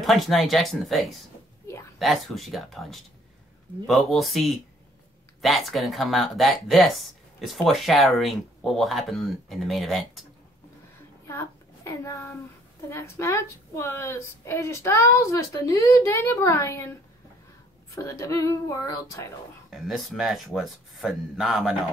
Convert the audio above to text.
Punched Nia Jax in the face. Yeah. That's who she got punched. But we'll see. That's going to come out. That this is foreshadowing what will happen in the main event. Yep. And the next match was AJ Styles versus the new Daniel Bryan for the WWE World title. And this match was phenomenal.